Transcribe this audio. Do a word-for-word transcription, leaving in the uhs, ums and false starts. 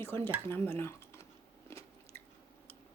มีคนอยากนำบ่เนาะ